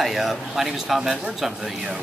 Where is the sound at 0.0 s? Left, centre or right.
Centre.